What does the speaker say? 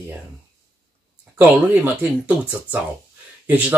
Cầu lúc đi mà thiên tu giàu，也知道。